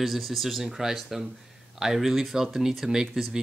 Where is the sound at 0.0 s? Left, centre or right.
Centre.